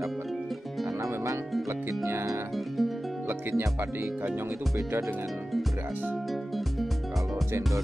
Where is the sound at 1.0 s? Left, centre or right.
Right.